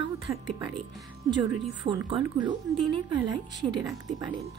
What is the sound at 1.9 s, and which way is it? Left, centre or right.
Speech, right.